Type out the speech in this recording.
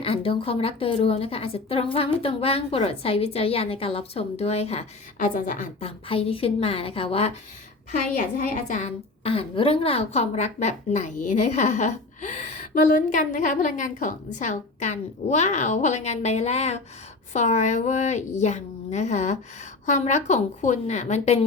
อ่านดวงความรักโดยรวมนะคะ อาจจะตรงบ้างไม่ตรงบ้างโปรดใช้วิจารณญาณในการรับชมด้วยค่ะ อาจารย์จะอ่านตามไพ่ที่ขึ้นมานะคะว่าไพ่อยากจะให้อาจารย์อ่านเรื่องราวความรักแบบไหนนะคะ มาลุ้นกันนะคะ พลังงานของชาวกันย์ ว้าว พลังงานใบแรก forever young นะคะ ความรักของคุณน่ะมันเป็น